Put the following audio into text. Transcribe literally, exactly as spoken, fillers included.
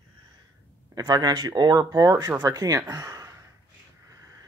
If I can actually order parts or if I can't.